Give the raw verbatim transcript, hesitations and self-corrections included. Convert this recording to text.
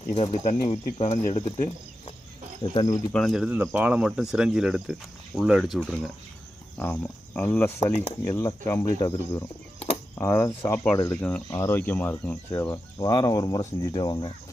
இதை அப்படி தண்ணி ஊற்றி பிணைஞ்சு எடுத்துட்டு, இதை தண்ணி ஊற்றி பிணைஞ்சு எடுத்து இந்த பாலை மட்டும் சிரஞ்சியில் எடுத்து உள்ளே அடிச்சு விட்ருங்க. ஆமாம், நல்லா சளி எல்லாம் கம்ப்ளீட்டாக திருப்பி போயிடும். அதாவது சாப்பாடு எடுக்கும், ஆரோக்கியமாக இருக்கும். சேவை வாரம் ஒரு முறை செஞ்சுட்டே வாங்க.